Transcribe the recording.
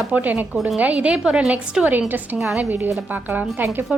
Support எனக்கு கொடுங்க. இதே போல் நெக்ஸ்ட் ஒரு இன்ட்ரெஸ்டிங்கான வீடியோவில் பார்க்கலாம். Thank you for.